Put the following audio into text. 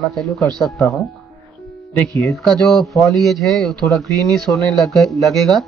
चालू कर सकता हूँ। देखिए इसका जो फॉलिएज है वो थोड़ा ग्रीनिश होने लगेगा।